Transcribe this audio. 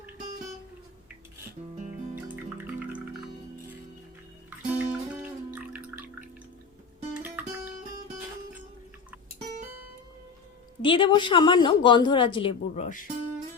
দিয়ে দেবো সামান্য গন্ধরাজ লেবুর রস।